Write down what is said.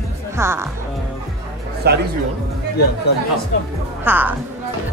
Ha. Sarees you want? Yeah, sorry. Ha.